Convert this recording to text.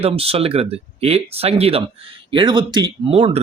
சொல்லுகிறது. சங்கீதம் 73.